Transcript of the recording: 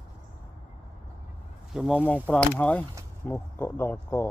យកមកម៉ោង5ហើយមកក៏ដល់ក។